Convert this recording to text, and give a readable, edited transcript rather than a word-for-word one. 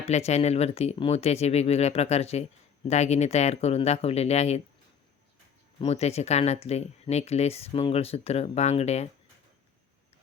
आपल्या चॅनलवरती मोत्याचे वेगवेगळ्या प्रकारचे दागिने तयार करून दाखवलेले आहेत. मोत्याचे कानातले, नेकलेस, मंगळसूत्र, बांगड्या.